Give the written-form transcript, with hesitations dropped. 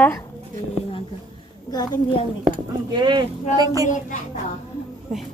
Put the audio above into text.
Mboten biang niku. Nggih. Mriki.